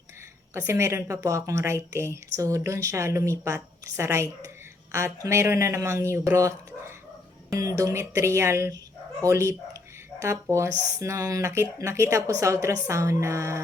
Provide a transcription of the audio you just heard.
Kasi meron pa po akong right eh. So, doon siya lumipat sa right. At meron na namang new growth, endometrial polyp. Tapos, nung nakita po sa ultrasound na